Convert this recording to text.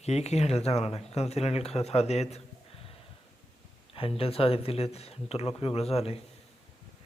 हे एकही हँडल चांगला नाही. कन्सील हँडल साधे आहेत, हँडल साधे दिलेत, इंटरलॉक वेगळं झालं आहे.